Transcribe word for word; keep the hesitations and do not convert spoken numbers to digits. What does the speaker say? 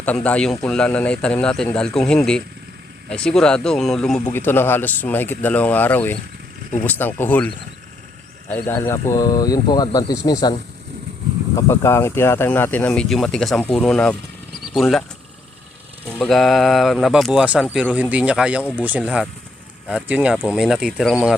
Tanda yung punla na naitanim natin dahil kung hindi ay sigurado nung lumubog ito ng halos mahigit dalawang araw eh, ubos ng kuhol. Ay dahil nga po yun po ang advantage minsan kapag ka ang itinatanim natin na medyo matigas ang puno na punla. Kumbaga nababawasan pero hindi niya kayang ubusin lahat. At yun nga po, may natitirang mga